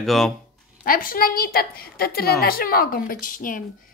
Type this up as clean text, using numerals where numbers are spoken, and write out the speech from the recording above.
Ale przynajmniej te trenerzy mogą być, nie wiem.